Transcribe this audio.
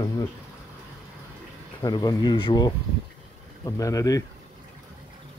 And this kind of unusual amenity.